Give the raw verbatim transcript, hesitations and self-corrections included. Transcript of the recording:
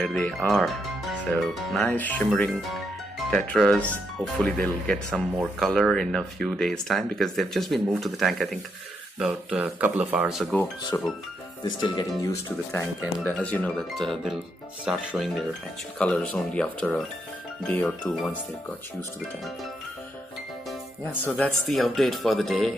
There they are. So nice shimmering tetras. Hopefully they'll get some more color in a few days time, because they've just been moved to the tank, I think about a couple of hours ago. So they're still getting used to the tank, and as you know that uh, they'll start showing their actual colors only after a day or two once they've got used to the tank. Yeah, so that's the update for the day.